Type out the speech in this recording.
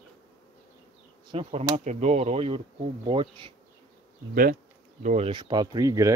Sunt formate două roiuri cu boci B24Y.